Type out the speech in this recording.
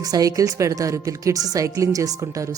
Cycles పెడతారు, kids cycling చేసుకుంటారు.